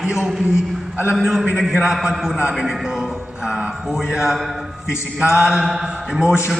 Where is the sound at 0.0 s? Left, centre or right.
Centre.